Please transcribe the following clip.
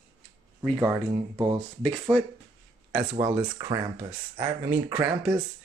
regarding both Bigfoot as well as Krampus. I mean, Krampus.